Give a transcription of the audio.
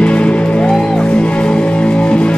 (no speech)